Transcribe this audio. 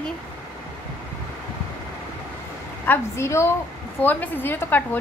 अब 0 4 में से 0 तो कट हो।